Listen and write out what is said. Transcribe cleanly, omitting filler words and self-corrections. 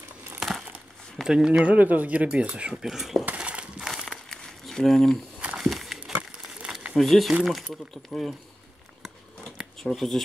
Это неужели это с Гербеза что перешло? Взглянем. Ну, здесь, видимо, что-то такое. Что-то здесь.